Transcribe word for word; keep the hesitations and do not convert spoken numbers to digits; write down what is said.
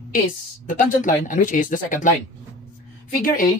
is the tangent line and which is the secant line. Figure A.